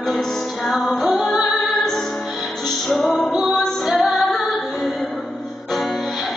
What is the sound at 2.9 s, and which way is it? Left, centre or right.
Music, left.